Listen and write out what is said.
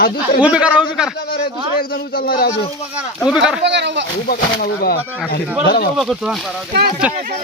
उभी करा, उभी करा. दुसरं एक जण उचलणार आहे अजून. उभी करा. उभा करा ना, उभा. उभा करतो हा.